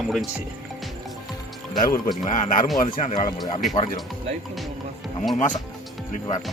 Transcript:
முடிஞ்சுச்சு. அந்த அரும்பு இருக்கு பார்த்தீங்களா, அந்த அரும்பு வந்துச்சுன்னா அந்த வேலை முடியும், அப்படியே குறைஞ்சிரும். லைஃப் 3 மாதம். 3 மாதம் திருப்பி பார்த்தோம்.